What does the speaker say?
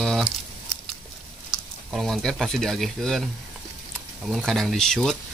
Kalau ngonten pasti diagihkeun, namun kadang di shoot.